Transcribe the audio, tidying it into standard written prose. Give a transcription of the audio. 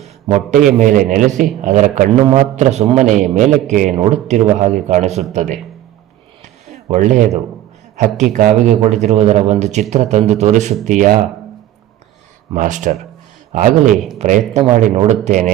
ಮೊಟ್ಟೆಯ ಮೇಲೆ ನೆಲೆಸಿ ಅದರ ಕಣ್ಣು ಮಾತ್ರ ಸುಮ್ಮನೆ ಮೇಲಕ್ಕೆ ನೋಡುತ್ತಿರುವ ಹಾಗೆ ಕಾಣಿಸುತ್ತದೆ. ಒಳ್ಳೆಯದು. ಹಕ್ಕಿ ಕಾವಿಗೆ ಕುಳಿತಿರುವುದರ ಒಂದು ಚಿತ್ರ ತಂದು ತೋರಿಸುತ್ತೀಯಾ? ಮಾಸ್ಟರ್: ಆಗಲಿ, ಪ್ರಯತ್ನ ಮಾಡಿ ನೋಡುತ್ತೇನೆ.